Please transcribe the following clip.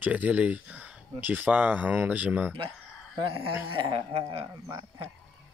Tsev thiaj li tsis fab heev tab sis mas.